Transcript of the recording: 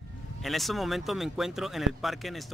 En este momento me encuentro en el Parque Néstor.